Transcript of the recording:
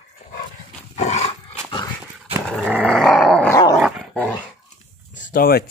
Stop it.